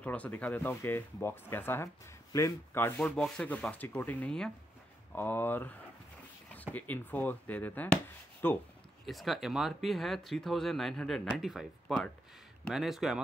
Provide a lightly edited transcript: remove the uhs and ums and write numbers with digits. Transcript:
थोड़ा सा दिखा देता हूँ कि बॉक्स कैसा है। Plain cardboard box है, कोई प्लास्टिक कोटिंग नहीं है। और इसके इन्फो दे देते हैं। तो इसका MRP है 3995, बट मैंने इसको